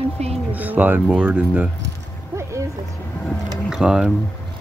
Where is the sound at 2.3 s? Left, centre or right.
Right.